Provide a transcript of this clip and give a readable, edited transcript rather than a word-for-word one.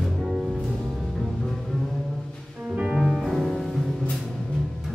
(no speech)